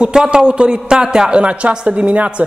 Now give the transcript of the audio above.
Cu toată autoritatea în această dimineață.